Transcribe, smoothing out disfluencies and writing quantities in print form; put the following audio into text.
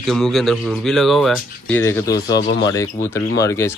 के मुंह के अंदर खून भी लगा हुआ है। ये देखे दोस्तों, अब हमारे कबूतर भी मार गया।